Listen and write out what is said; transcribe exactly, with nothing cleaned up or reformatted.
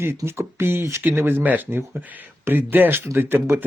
Ні копійки не візьмеш, ні хуя. Прийдеш туди, тебе.